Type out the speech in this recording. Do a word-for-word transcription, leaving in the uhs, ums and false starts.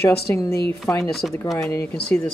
Adjusting the fineness of the grind, and you can see this.